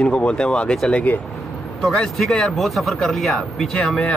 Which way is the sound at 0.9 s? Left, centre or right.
Left.